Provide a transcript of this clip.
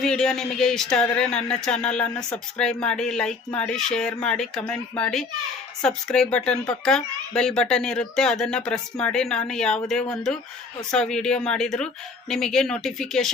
Video ನಿಮಗೆ ಇಷ್ಟ ಆದರೆ ನನ್ನ ಚಾನಲನ್ನು ಸಬ್ಸ್ಕ್ರೈಬ್ ಮಾಡಿ, ಲೈಕ್ ಮಾಡಿ, ಶೇರ್ ಮಾಡಿ, ಕಮೆಂಟ್ ಮಾಡಿ. ಸಬ್ಸ್ಕ್ರೈಬ್ ಬಟನ್ ಪಕ್ಕ ಬೆಲ್ ಬಟನ್ ಇರುತ್ತೆ, ಅದನ್ನು ಪ್ರೆಸ್ ಮಾಡಿ. ನಾನು ಯಾವುದೇ ಒಂದು ಹೊಸ ವಿಡಿಯೋ ಮಾಡಿದರೂ ನಿಮಗೆ ನೋಟಿಫಿಕೇಶನ್.